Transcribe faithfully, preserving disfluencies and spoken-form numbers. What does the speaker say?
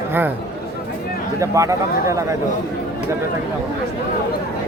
হ্যাঁ। যেটা বাটা দাম সেটা লাগাই দেবো, যেটা বেচা কিনা হবে।